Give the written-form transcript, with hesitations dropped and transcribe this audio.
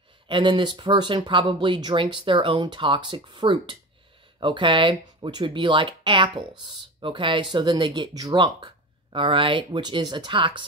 And then this person probably drinks their own toxic fruit, okay? Which would be like apples, okay? So then they get drunk, all right? Which is a toxin.